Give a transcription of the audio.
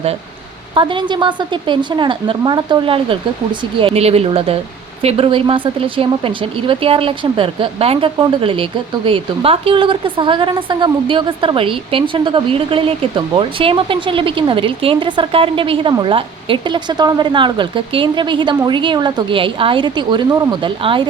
15 മാസത്തെ പെൻഷനാണ് നിർമ്മാണ തൊഴിലാളികൾക്ക് കുടിശ്ശികയായി നിലവിലുള്ളത്. ഫെബ്രുവരി മാസത്തിലെ ക്ഷേമ പെൻഷൻ 26 ലക്ഷം പേർക്ക് ബാങ്ക് അക്കൗണ്ടുകളിലേക്ക് തുകയെത്തും. ബാക്കിയുള്ളവർക്ക് സഹകരണ സംഘം ഉദ്യോഗസ്ഥർ വഴി പെൻഷൻ തുക വീടുകളിലേക്ക് എത്തുമ്പോൾ ക്ഷേമ പെൻഷൻ ലഭിക്കുന്നവരിൽ കേന്ദ്ര സർക്കാരിന്റെ വിഹിതമുള്ള 8 ലക്ഷത്തോളം വരുന്ന ആളുകൾക്ക് കേന്ദ്ര വിഹിതം ഒഴികെയുള്ള തുകയായി 1100 മുതൽ